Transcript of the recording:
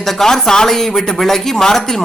இந்த கார் சாலையை விட்டு விலகி மரத்தில்.